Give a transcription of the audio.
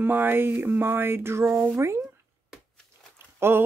My drawing.